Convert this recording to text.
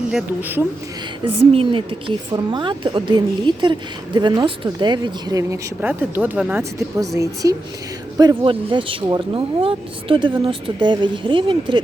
Для душу. Змінний такий формат, 1 літр, 99 гривень, якщо брати до 12 позицій. Перволь для чорного 199 гривень.